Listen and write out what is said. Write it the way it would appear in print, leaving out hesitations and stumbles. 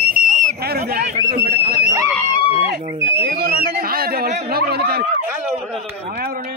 లోపల.